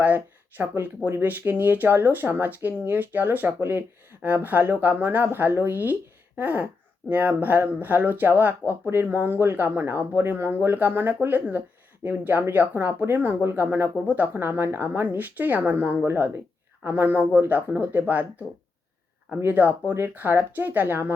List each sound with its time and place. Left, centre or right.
0.0 s speech: right